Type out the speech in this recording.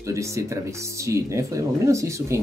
De ser travesti, né? Foi mais ou menos isso que